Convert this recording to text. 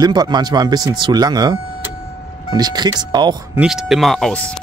Klimpert manchmal ein bisschen zu lange und ich krieg's auch nicht immer aus.